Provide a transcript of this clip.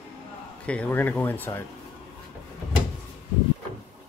Okay, we're gonna go inside.